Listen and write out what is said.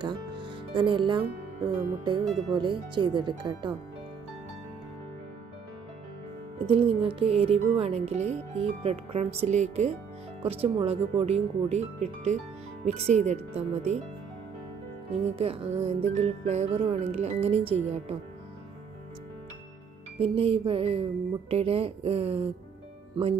അങ്ങനെ എല്ലാം മുട്ടയും ഇതുപോലെ ചെയ്തെടുക്കാം കേട്ടോ. ഇതിൽ നിങ്ങൾക്ക് എരിവ് വേണമെങ്കിൽ ഈ ബ്രെഡ് ക്രംസിലേക്ക് കുറച്ച് മുളക് പൊടിയും കൂടി ഇട്ട് മിക്സ് ചെയ്തെടുത്താൽ മതി. നിങ്ങൾക്ക് എന്തെങ്കിലും ഫ്ലേവർ വേണമെങ്കിൽ അങ്ങനെയും ചെയ്യാം കേട്ടോ. പിന്നെ ഈ മുട്ടയുടെ മഞ്ഞ.